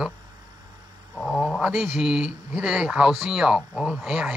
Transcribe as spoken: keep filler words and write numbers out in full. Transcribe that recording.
哦，啊，你是彼个后生哦？我讲嘿啊。